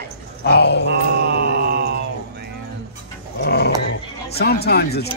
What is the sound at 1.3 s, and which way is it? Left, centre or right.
Mantra, right.